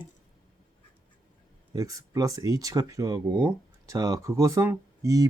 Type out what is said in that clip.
X 플러스 h가 필요하고, 자, 그것은 이